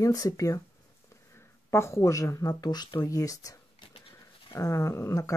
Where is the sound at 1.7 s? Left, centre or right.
Left.